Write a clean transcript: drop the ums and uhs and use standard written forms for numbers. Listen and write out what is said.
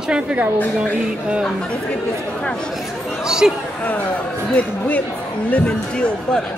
Trying to figure out what we're gonna eat. Let's get this focaccia. With whipped lemon dill butter.